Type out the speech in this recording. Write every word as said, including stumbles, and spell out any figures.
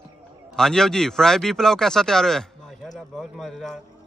हाँ जी अब जी, fry beef pulao कैसा तैयार है? माशाल्लाह, बहुत मज़ेदार।